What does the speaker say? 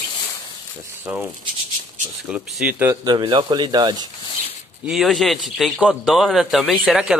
Essas são as calopsita da melhor qualidade. E, ô, gente, tem codorna também. Será que ela